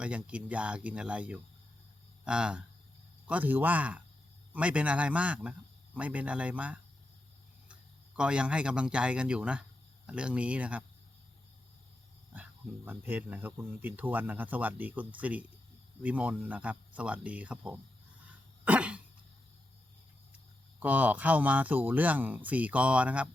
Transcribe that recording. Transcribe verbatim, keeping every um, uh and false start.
ก็ยังกินยากินอะไรอยู่ อ่า ก็ถือว่าไม่เป็นอะไรมากนะครับ ไม่เป็นอะไรมาก ก็ยังให้กำลังใจกันอยู่นะ เรื่องนี้นะครับ อ่ะคุณวันเพ็ญนะครับ คุณปินทวนนะครับ สวัสดีคุณสิริวิมลนะครับ สวัสดีครับผม ก็เข้ามาสู่เรื่องสี่กอนะครับ